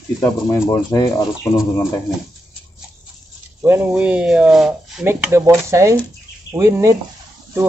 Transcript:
Kita bermain bonsai harus penuh dengan teknik. When we make the bonsai, we need to